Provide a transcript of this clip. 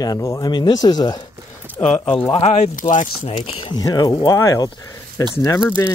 Gentle. I mean, this is a live blacksnake, you know, wild, that's never been